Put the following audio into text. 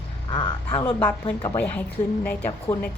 ทางรถบัสเพิ่นก็บ่อยากให้ขึ้นในจากคนใน